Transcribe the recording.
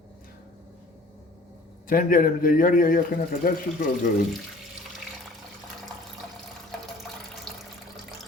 Tenceremize yarıya yakına kadar su dolduralım.